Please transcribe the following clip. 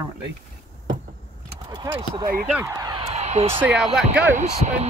Apparently. Okay, so there you go. We'll see how that goes, and